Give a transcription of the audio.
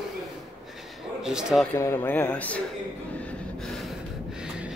Just talking out of my ass.